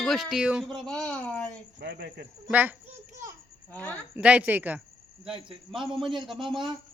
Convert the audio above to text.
गोष्टी येऊ. Shubhra, bye. Bye bye कर. बाय. हा. जायचंय का? जायचंय. मामा म्हणजे एकदा मामा.